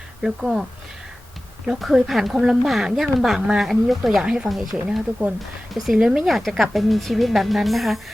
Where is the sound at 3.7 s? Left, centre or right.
Centre.